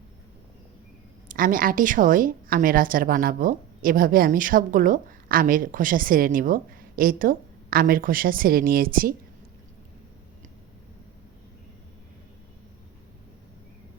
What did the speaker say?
আমি আটি সহই আমের আচার বানাবো। এভাবে আমি সবগুলো আমের খোসা ছেড়ে নিব। এই তো আমের খোসা ছেড়ে নিয়েছি।